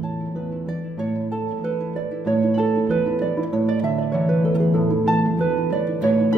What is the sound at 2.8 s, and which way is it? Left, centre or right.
Harp, centre.